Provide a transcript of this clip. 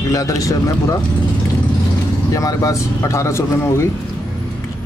Leather step में पूरा, ये हमारे पास 1800 रुपये में होगी।